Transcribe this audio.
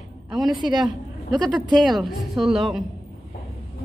I want to see the, look at the tail, so long.